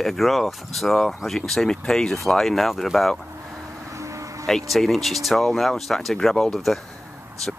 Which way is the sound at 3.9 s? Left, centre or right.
Right.